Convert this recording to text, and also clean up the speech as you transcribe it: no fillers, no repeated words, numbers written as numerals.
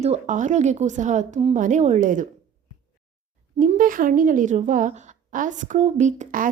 ಇದು ಆರೋಗ್ಯಕ್ಕೂ ಸಹ ತುಂಬಾ ಒಳ್ಳೆಯದು. ನಿಂಬೆ ಹಣ್ಣಿನಲ್ಲಿರುವ ಆಸ್ಕೋರ್ಬಿಕ್.